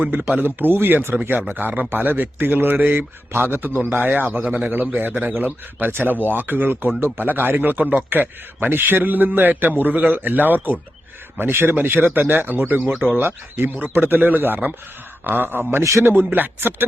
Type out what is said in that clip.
മുൻപിൽ പലതും പ്രൂവ് ചെയ്യാൻ ശ്രമിക്കാറുണ്ട്. കാരണം പല വ്യക്തികളുടെയും ഭാഗത്തു നിന്നുണ്ടായ അവഗണനകളും വേദനകളും പല ചില വാക്കുകൾ കൊണ്ടും പല കാര്യങ്ങൾ കൊണ്ടൊക്കെ മനുഷ്യരിൽ നിന്ന് ഏറ്റ മുറിവുകൾ എല്ലാവർക്കും ഉണ്ട്. മനുഷ്യർ മനുഷ്യരെ തന്നെ അങ്ങോട്ടും ഇങ്ങോട്ടുമുള്ള ഈ മുറിപ്പെടുത്തലുകൾ കാരണം ആ മനുഷ്യന്റെ മുൻപിൽ അക്സെപ്റ്റൻസ്.